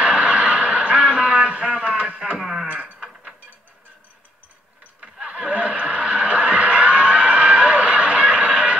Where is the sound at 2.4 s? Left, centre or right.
Centre.